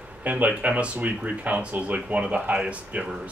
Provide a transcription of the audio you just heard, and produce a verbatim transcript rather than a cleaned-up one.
And like M S O E Greek Council is like one of the highest givers.